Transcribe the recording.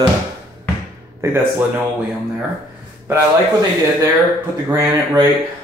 I think that's linoleum there. But I like what they did there. Put the granite right